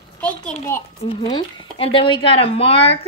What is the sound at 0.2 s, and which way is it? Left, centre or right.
Speech, centre.